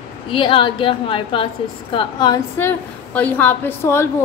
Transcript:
ये आ गया हमारे पास इसका आंसर और यहाँ पे सॉल्व।